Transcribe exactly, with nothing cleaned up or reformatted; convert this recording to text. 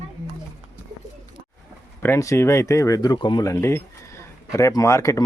Friends, ఇవైతే వెదురు కొమ్ములండి. రేపు మార్కెట్.